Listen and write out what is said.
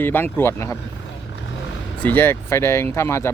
บ้านกรวดนะครับ สี่แยกไฟแดงถ้ามาจาก